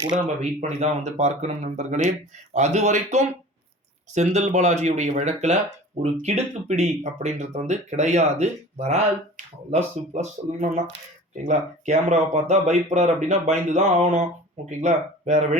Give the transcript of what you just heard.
கூட நம்ம வெயிட் பண்ணி தான் வந்து பார்க்கணும் நண்பர்களே. அது வரைக்கும் செந்தில் பாலாஜியுடைய வழக்குல ஒரு கிடுக்கு பிடி அப்படின்றது வந்து கிடையாது, வராது. அவ்வளோ சூப்பராக சொல்லணும்னா ஓகேங்களா. கேமராவை பார்த்தா பயப்படுறாரு அப்படின்னா பயந்து தான் ஆகணும். ஓகேங்களா, வேற வழி.